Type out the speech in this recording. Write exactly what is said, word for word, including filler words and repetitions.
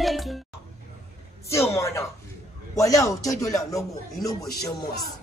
See mana, wallahi Otedola no go, e no go shame us.